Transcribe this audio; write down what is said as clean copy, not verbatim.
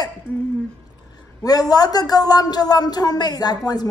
We love the galum jalum tomato. Zach wants